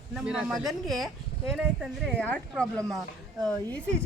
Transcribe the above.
ನಮ್ಮ ಮಗನಿಗೆ ಏನಾಯ್ತಂದರೆ heart problem, ECG.